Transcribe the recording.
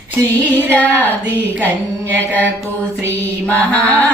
క్షీరాబ్ది కన్యకకు శ్రీ మహా.